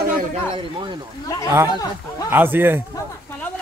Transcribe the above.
Ah, así es.